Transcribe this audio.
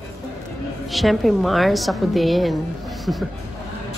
Siyempre, Mars, ako din.